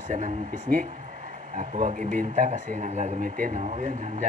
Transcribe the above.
Siya ng pisngi. At huwag ibenta kasi nga gagamitin. Oh, yan, nandyan.